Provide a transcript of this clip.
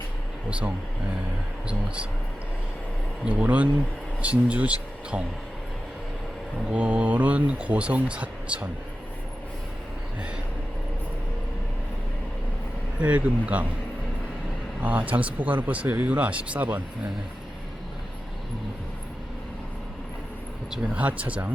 고성, 예, 고성. 요거는 진주 직통. 요거는 고성 사천. 예. 해금강. 아, 장승포 가는 버스 여기구나. 14번. 예. 이쪽에는 하차장.